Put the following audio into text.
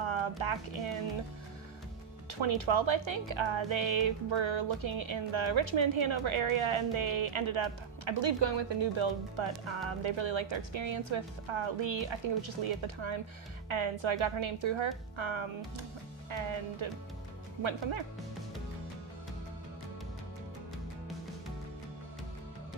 Back in 2012, I think. They were looking in the Richmond, Hanover area, and they ended up, I believe, going with a new build, but they really liked their experience with Lee. I think it was just Lee at the time, and so I got her name through her and went from there.